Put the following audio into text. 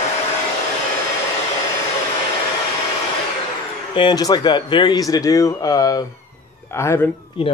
And just like that, very easy to do. I haven't,